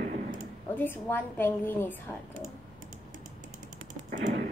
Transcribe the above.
Oh, this one penguin is hard though.